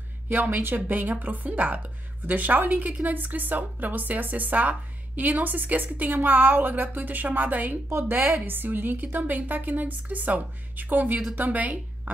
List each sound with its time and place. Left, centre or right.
0.3 s a woman's voice: right